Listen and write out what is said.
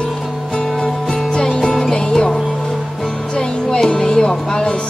正因为没有巴勒斯。